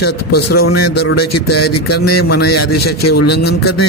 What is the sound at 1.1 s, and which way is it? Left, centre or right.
A man's voice, left.